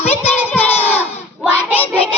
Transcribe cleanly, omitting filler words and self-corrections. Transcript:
चळ चळ, वाटेत भेटे.